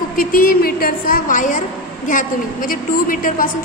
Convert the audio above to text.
कितीही मीटरचा वायर घ्या तुम्ही, म्हणजे 2 मीटरपासून.